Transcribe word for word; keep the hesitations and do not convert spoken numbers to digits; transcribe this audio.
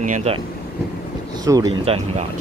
今天在树林站停靠。